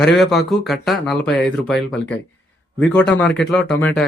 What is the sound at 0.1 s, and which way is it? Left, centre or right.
Speech, centre.